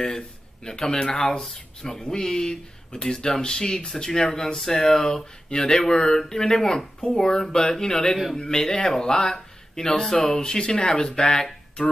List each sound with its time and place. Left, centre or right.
0.7 s speech: centre